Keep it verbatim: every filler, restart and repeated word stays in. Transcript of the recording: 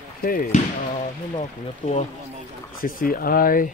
Ok, nó nó cũng là tua xê xê i.